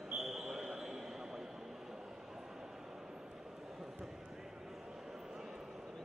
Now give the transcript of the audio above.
Ahora después la una paliza.